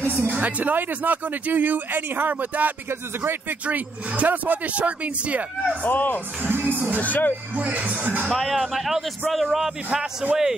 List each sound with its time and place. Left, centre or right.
0.0 s speech: right
0.4 s speech: right
2.9 s speech: right
3.6 s speech: right
5.8 s speech: left
6.4 s speech: right
7.0 s speech: left
7.5 s speech: right
8.3 s speech: centre
10.2 s a man's voice: centre